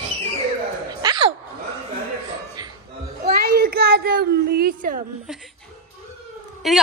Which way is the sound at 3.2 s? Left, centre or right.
Right.